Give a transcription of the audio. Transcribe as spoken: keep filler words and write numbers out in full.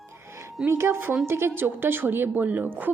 মিকা phone থেকে চোখটা সরিয়ে বলল, খুব।